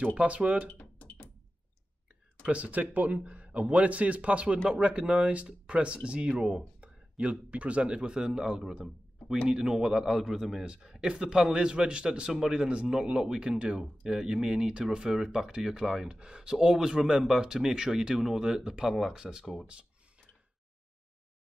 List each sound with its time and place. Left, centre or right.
0.0 s speech: right
0.7 s a sound: left
2.5 s speech: right
3.2 s a man's voice: right; by 10.6 s centre
11.0 s speech: right